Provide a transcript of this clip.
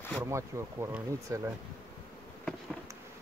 Format eu coroanițele.